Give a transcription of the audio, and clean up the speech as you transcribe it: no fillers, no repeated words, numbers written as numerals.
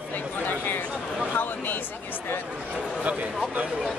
Like on her hair. How amazing is that? Okay.